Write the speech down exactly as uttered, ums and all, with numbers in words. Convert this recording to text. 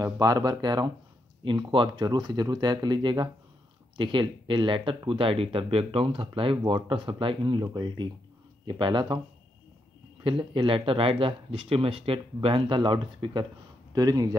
मैं बार बार कह रहा हूँ, इनको आप ज़रूर से ज़रूर तैयार कर लीजिएगा। देखिए, a letter to the editor, breakdown supply water supply in locality, ये पहला था। फिर a letter write the district magistrate ban the loud speaker during exam.